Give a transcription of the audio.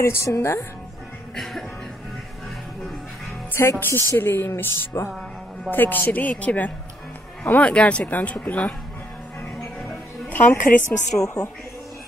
İçinde. Tek kişiliğiymiş bu. Tek kişiliği 2000. Ama gerçekten çok güzel. Tam Christmas ruhu.